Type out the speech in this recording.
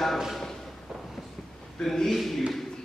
Beneath you.